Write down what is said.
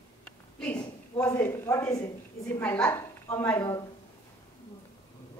Please, what is it? Is it my luck or my work?